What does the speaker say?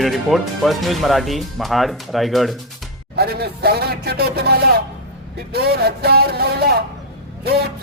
Report, first news Marathi, Mahad, Raigad. आणि मी सांगू इच्छितो तुम्हाला की 2009ला जो